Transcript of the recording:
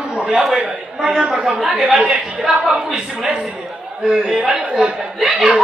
Era webale. Nange badde nti tebakuba bukubi simu naye si bali.